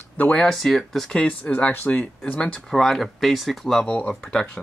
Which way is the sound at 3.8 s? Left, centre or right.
Left.